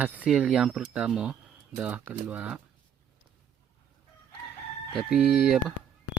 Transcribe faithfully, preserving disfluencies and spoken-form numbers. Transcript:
Hasil yang pertama dah keluar. Tapi apa?